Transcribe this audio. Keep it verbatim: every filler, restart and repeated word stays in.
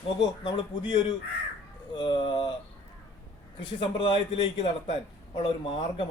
നോക്കൂ, നമ്മൾ പുതിയൊരു ആ, കൃഷി സമ്പ്രദായത്തിലേക്ക് നടത്താൻ ഉള്ള ഒരു മാർഗമാണ്.